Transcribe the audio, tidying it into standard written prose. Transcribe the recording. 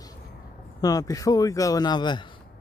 Right, before we go and have a